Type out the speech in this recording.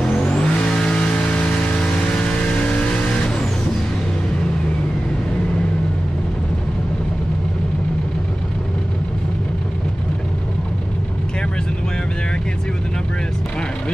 Camera's in the way over there. I can't see what the number is. All right, we